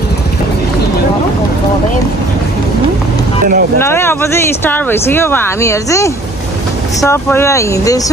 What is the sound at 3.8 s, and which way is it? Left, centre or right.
Speech, centre.